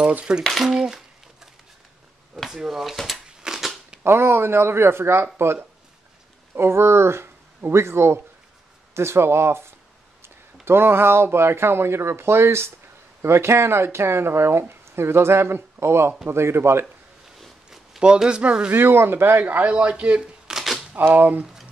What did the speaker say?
So it's pretty cool. Let's see what else. I don't know if in the other video I forgot, but over a week ago, this fell off. Don't know how, but I kind of want to get it replaced. If I can, I can. If I don't, if it doesn't happen, oh well, nothing I can do about it. Well, this is my review on the bag. I like it.